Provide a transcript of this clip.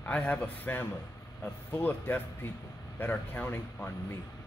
I have a family full of deaf people that are counting on me.